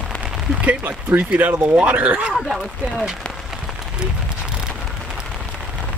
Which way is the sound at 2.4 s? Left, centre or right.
Centre.